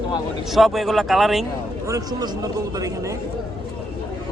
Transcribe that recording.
সব এগুলা কালারিং, অনেক সুন্দর সুন্দর কবুতর এখানে।